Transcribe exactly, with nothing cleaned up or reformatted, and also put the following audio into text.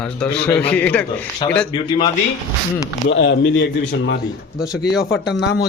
দর্শক, এটা এটা বিউটি মাদি, মিলি এক্সিবিশন মাদি। দর্শক, এই অফারটার নাম।